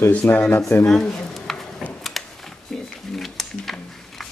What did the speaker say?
To jest na tym. Maksymalnie. Nie, nie.